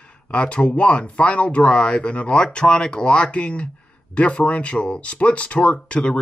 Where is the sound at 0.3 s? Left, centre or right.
Left.